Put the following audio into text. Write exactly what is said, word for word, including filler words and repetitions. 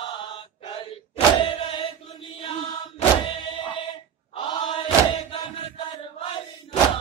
करते रहे दुनिया में आएगा नजर वरना।